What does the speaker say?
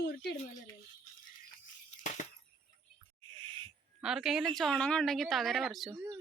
ആർക്കെങ്കിലും ചോണങ്ങുണ്ടെങ്കിൽ തകര പറിച്ചു.